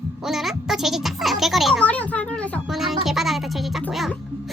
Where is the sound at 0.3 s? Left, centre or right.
Centre.